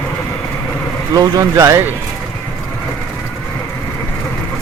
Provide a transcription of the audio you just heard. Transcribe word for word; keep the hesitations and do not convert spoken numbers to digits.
লোকজন যায়।